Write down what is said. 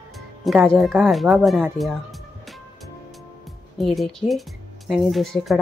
गाजर का हलवा बना दिया। ये देखिए, मैंने दूसरे कढ़ाई।